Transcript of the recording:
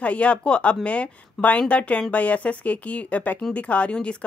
दिखाई है आपको। अब मैं bind the trend by SSK की पैकिंग दिखा रही हूँ, जिसका।